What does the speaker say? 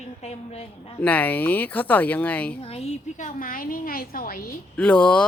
เต็มเลยเห็นป่ะ ไหนเขาต่อยยังไง นี่ไงพี่ก็เอาไม้นี่ไงสอย เหรอ?